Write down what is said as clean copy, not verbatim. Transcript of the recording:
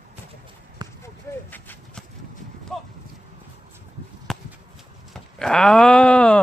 야.